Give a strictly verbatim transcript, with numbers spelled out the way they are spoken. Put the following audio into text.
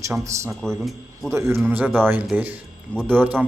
Çantasına koydum. Bu da ürünümüze dahil değil. Bu dört.